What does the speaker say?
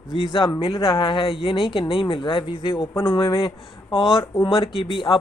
Visa मिल रहा है, ये नहीं कि नहीं मिल रहा है, वीज़े ओपन हुए हैं और उम्र की भी अब।